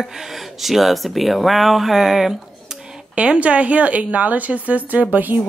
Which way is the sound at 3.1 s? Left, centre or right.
Right.